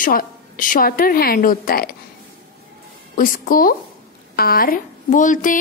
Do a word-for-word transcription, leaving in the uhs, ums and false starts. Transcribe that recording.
Shorter hand होता है उसको आर बोलते हैं।